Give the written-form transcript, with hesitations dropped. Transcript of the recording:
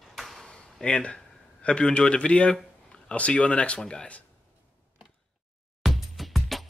And hope you enjoyed the video. I'll see you on the next one, guys.